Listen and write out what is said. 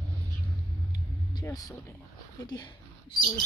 这样说的，这里说的。